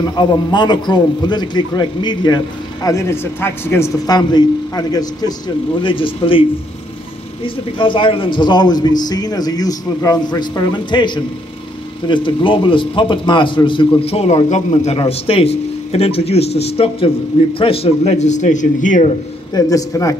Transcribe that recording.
Of a monochrome, politically correct media and in its attacks against the family and against Christian religious belief? Is it because Ireland has always been seen as a useful ground for experimentation? That if the globalist puppet masters who control our government and our state can introduce destructive, repressive legislation here, then this can act